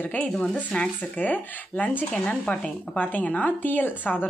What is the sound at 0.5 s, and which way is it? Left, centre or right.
Speech, left.